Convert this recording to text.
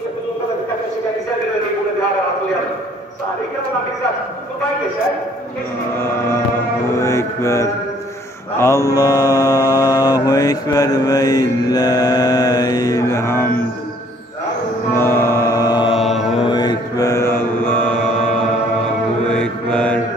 Okuduğumda da dikkatimi çeken güzel bir örneği burada bir haber hatırlayalım. Sahabe-i kiramdan bir zat kurban keser. Allahu Ekber. Allahu Ekber ve illahil hamd. Allahu Ekber, Allahu Ekber.